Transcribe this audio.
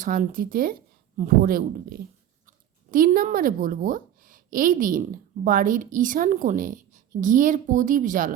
শান্তিতে ভরে উঠবে। 3 নম্বরে বলবো, এই দিন বাড়ির ঈশান কোণে ঘিয়ের প্রদীপ জ্বালা।